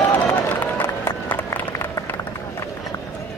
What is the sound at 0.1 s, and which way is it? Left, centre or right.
Run, left.